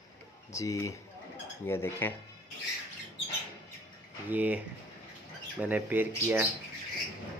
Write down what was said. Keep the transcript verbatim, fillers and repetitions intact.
जी। ये देखें, ये मैंने पेयर किया है।